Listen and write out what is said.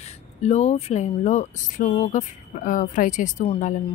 లో ఫ్లేమ్లో స్లోగా ఫ్రై చేస్తూ ఉండాలన్నమాట.